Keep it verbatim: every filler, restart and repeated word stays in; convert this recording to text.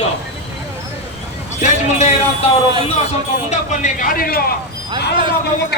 Stage ಮುಂದೆ ಇರುವಂತವ್ರು ಮುಂದೆ ಸ್ವಲ್ಪ ಮುಂದಕ್ಕೆ ಬನ್ನಿ. ಗಾಡಿಗಳು ಆರಾಮಾಗಿ ಹೋಗೋಕೆ.